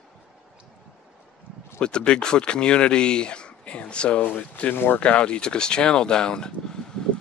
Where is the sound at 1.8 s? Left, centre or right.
Left.